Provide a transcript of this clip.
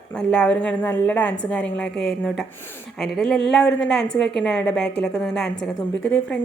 എല്ലാവരും കിടന്ന് നല്ല ഡാൻസും കാര്യങ്ങളൊക്കെ ആയിരുന്നു കേട്ടോ. അതിന്റെ ഇടയിൽ എല്ലാവരും ഡാൻസ് കളിക്കണ്ടായിരുന്നു. ബാക്കിലൊക്കെ നിന്ന് ഡാൻസൊക്കെ തുമ്പിക്ക്.